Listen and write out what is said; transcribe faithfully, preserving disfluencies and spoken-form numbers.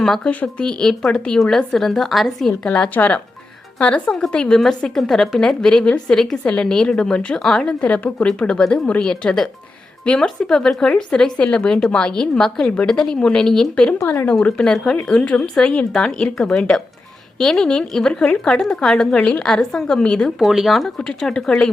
மக்கள் சக்தி ஏற்படுத்தியுள்ள சிறந்த அரசியல் கலாச்சாரம். அரசாங்கத்தை விமர்சிக்கும் தரப்பினர் விரைவில் சிறைக்கு செல்ல நேரிடும் என்று ஆளுந்தரப்பு குறிப்பிடுவது முறையற்றது. விமர்சிப்பவர்கள் சிறை செல்ல வேண்டுமாயின் மக்கள் விடுதலை முன்னணியின் பெரும்பாலான உறுப்பினர்கள் இன்றும் சிறையில்தான் இருக்க வேண்டும். ஏனெனில் இவர்கள் கடந்த காலங்களில் அரசாங்கம் மீது போலியான குற்றச்சாட்டுகளை.